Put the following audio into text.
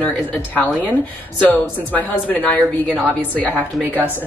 Is Italian. So since my husband and I are vegan, obviously I have to make us a